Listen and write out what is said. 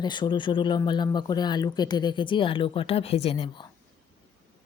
সরু সরু লম্বা লম্বা করে আলু কেটে রেখেছি, আলু কটা ভেজে নেব।